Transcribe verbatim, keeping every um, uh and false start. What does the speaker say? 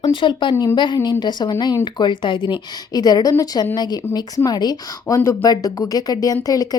ಒಂದು ಸ್ವಲ್ಪ ನಿಂಬೆಹಣ್ಣಿನ ರಸವನ್ನು ಹಿಂಡ್ಕೊಳ್ತಾ ಇದ್ದೀನಿ. ಇದೆರಡನ್ನು ಚೆನ್ನಾಗಿ ಮಿಕ್ಸ್ ಮಾಡಿ ಒಂದು ಬಡ್ ಗುಗ್ಗೆ ಕಡ್ಡಿ ಅಂತ ಹೇಳಿ.